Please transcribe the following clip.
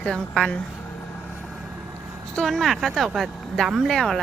เครื่องปั่น ส่วนมากเขาเจ้าก็ดำแล้วล่ะ